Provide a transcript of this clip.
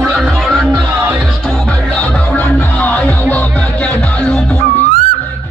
ನೋಡಣ್ಣ ಎಷ್ಟು ಬೆಳ್ಳಗೌಳಣ್ಣ, ಯಾವ ಪ್ಯಾಕೆಟ್ ಹಾಲು.